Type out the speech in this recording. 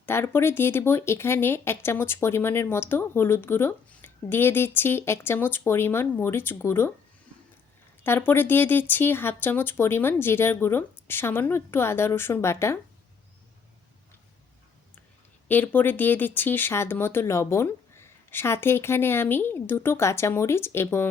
তারপরে দিয়ে দিব এখানে 1 চামচ পরিমাণের মতো হলুদ গুঁড়ো, দিয়ে দিচ্ছি 1 চামচ পরিমাণ মরিচ গুঁড়ো। তারপরে দিয়ে দিচ্ছি হাফ চামচ পরিমাণ জিরার গুঁড়ো, সামান্য একটু আদা রসুন বাটা। এরপরে দিয়ে দিচ্ছি স্বাদ মতো লবণ। সাথে এখানে আমি দুটো কাঁচামরিচ এবং